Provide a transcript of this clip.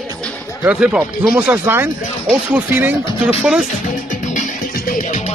Hört Hip-Hop. So muss das sein. Oldschool Feeling to the fullest.